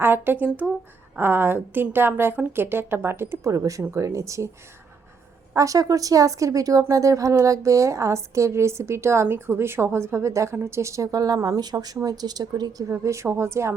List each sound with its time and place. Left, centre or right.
0.0 s a woman's voice: right
3.4 s a woman's voice: right
5.5 s a woman's voice: right
13.0 s a woman's voice: right